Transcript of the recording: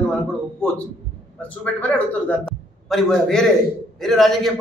మనం కూడా ఒప్పుకోవచ్చు. మరి చూపెట్టమని అడుగుతున్నారు. మరి వేరే వేరే రాజకీయ.